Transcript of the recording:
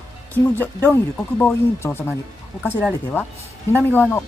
キム・ジョンイル国防委員長様におかせられては、南側の。